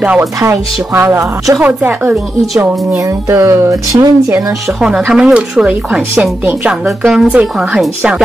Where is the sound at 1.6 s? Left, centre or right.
Right.